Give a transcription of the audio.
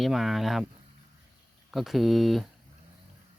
นี้มานะครับ ก็คือ